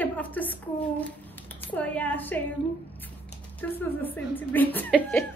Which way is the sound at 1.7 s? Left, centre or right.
Centre.